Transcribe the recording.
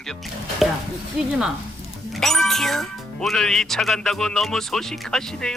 야, 웃기지 마. Thank you. 오늘 2차 간다고 너무 소식하시네요.